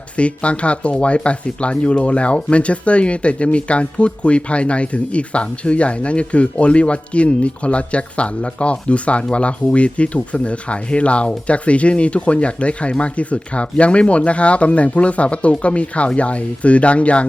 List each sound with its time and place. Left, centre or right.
0.2 s speech: left